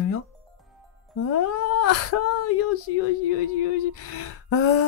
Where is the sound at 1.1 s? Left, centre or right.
Left.